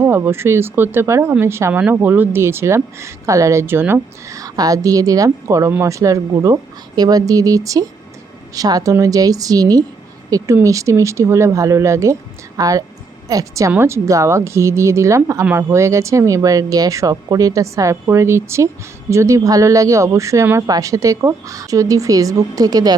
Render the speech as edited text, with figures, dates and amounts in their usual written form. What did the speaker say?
অবশ্যই ইউজ করতে পারো। আমি সামান্য হলুদ দিয়েছিলাম কালারের জন্য। আর দিয়ে দিলাম গরম মশলার গুঁড়ো। এবার দিয়ে দিচ্ছি স্বাদ অনুযায়ী চিনি, একটু মিষ্টি মিষ্টি হলে ভালো লাগে। আর এক চামচ গাওয়া ঘি দিয়ে দিলাম। আমার হয়ে গেছে। আমি এবার গ্যাস অফ করে এটা সার্ভ করে দিচ্ছি। যদি ভালো লাগে অবশ্যই আমার পাশে থেকো। যদি ফেসবুক থেকে।